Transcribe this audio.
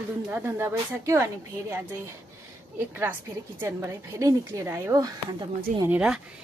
धुन्दा धुन्दा भइसक्यो। अनि फेरि अझै एक रास फेरि किचनबाट फेरि निक्लिएर आयो। अन्त म चाहिँ यहाँनिर।